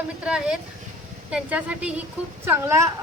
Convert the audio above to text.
मित्र आहेत, त्यांच्यासाठी ही खूप चांगला.